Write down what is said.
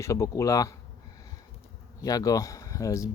Obok ula. Ja go.